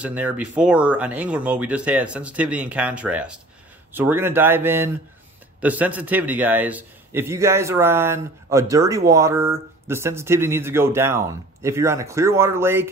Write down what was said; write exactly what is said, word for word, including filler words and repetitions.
In there before on angler mode, we just had sensitivity and contrast. So we're gonna dive in the sensitivity, guys. If you guys are on a dirty water, the sensitivity needs to go down. If you're on a clear water lake,